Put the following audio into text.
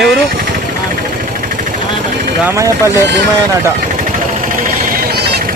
ఎవరు? రామయ్యపల్లె భూమయ్య నాట.